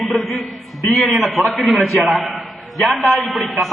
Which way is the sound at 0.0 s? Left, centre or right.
Centre.